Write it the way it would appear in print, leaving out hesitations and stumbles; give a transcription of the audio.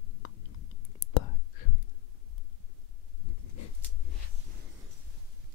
Tak.